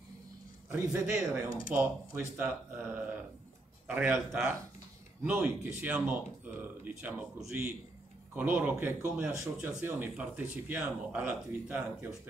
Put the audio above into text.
Rivedere un po' questa realtà, noi che siamo, diciamo così, coloro che come associazioni partecipiamo all'attività anche ospedaliera.